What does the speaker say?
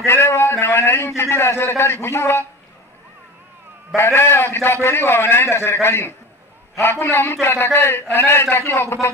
Pokelewa na wananchi bila serikali kujua, baadaye wakitapeliwa wanaenda serikalini. Hakuna mtu anayetakiwa kupokea.